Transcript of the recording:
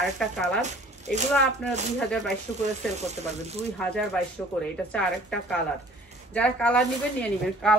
আরেকটা কালার, এগুলো আপনারা 2000-2200 করে সেল করতে পারবেন, 2000-2200 করে। এটা হচ্ছে আরেকটা কালার, যারা কালার নেবেন নিয়ে নেবেন।